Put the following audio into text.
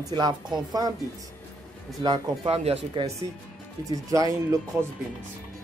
Until I've confirmed it. Until I've confirmed it, as you can see, it is drying locust beans.